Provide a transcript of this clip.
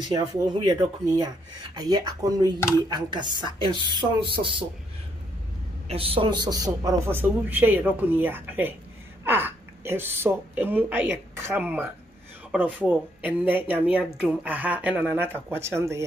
Abusuafoɔ ho yɛ dɔkono yi a ayɛ akɔnnɔ yie ankasa. Ɛsɔ nso so. Ɛsɔ nso so. Ɔdɔfoɔ, sɛ wohwɛ yɛ dɔkono yi a, hwɛ a ɛsɔ, ɛmu ayɛ kama. Ɔdɔfoɔ, ɛnnɛ Nyame adom aha ɛna Nana Atakoa Channel.